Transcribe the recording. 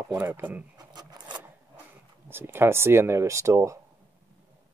One open. So you kind of see in there, there's still